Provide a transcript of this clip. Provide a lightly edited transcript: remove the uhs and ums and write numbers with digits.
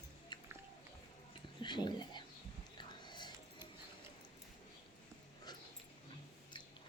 সেই লাগে।